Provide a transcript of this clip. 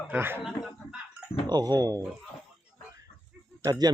อ่ะ โอ้โห ยอดเยี่ยม